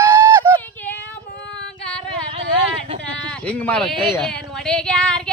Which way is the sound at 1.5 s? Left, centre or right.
Centre.